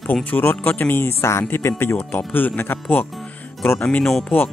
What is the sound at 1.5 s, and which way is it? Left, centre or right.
Speech, left.